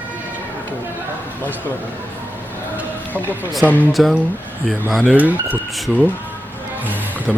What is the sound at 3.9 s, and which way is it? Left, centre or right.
Speech, centre.